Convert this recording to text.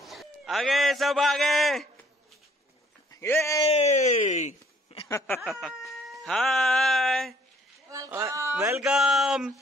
आ गए सब, आ गए। ये हाय, welcome.